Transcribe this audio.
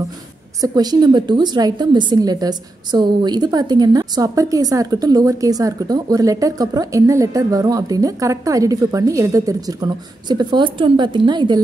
So question number 2 is write the missing letters. So இது பார்த்தீங்கன்னா, so Appar கேஸாக இருக்கட்டும், லோவர் கேஸாக இருக்கட்டும், ஒரு லெட்டருக்கு அப்புறம் என்ன லெட்டர் வரும் அப்படின்னு கரெக்டாக ஐடென்டிஃபை பண்ணி எழுத தெரிஞ்சிருக்கணும். ஸோ இப்போ ஃபர்ஸ்ட் ஒன் பார்த்தீங்கன்னா இது.